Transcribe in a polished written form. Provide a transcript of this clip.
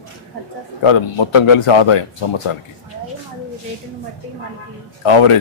ఖర్చు. కాదు, మొత్తం కలిసి ఆదాయం సంవత్సరానికి? అలాగే మరి రేటుని బట్టి మనకి. ఆవరేజ్.